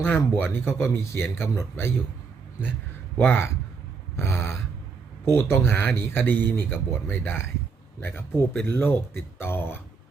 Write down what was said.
ห้ามบวชนี่เขาก็มีเขียนกำหนดไว้อยู่ นะว่า ผู้ต้องหาหนีคดีนี่ก็บวชไม่ได้นะครับผู้เป็นโรคติดต่อ